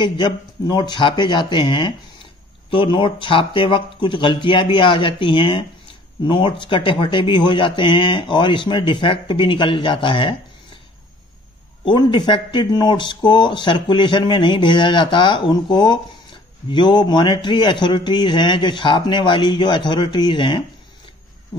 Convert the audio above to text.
जब नोट छापे जाते हैं तो नोट छापते वक्त कुछ गलतियां भी आ जाती हैं, नोट्स कटे फटे भी हो जाते हैं और इसमें डिफेक्ट भी निकल जाता है। उन डिफेक्टेड नोट्स को सर्कुलेशन में नहीं भेजा जाता, उनको जो मॉनेटरी अथॉरिटीज़ हैं, जो छापने वाली जो अथॉरिटीज़ हैं,